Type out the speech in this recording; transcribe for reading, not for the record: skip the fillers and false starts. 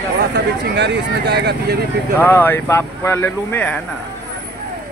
थोड़ा सा भी चिंगारी इसमें जाएगा तो ये भी फिर। हाँ, ये बाप पूरा लेलू में है ना।